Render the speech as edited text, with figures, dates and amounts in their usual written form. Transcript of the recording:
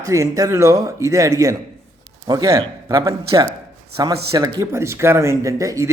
ఇంటర్వ్యూలో ఇదే అడిగాను. ఓకే, ప్రపంచ సమస్యలకి పరిష్కారం ఏంటంటే ఇదే.